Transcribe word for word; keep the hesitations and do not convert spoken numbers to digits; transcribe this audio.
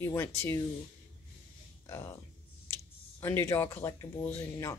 We went to uh, Underdog Collectibles and not.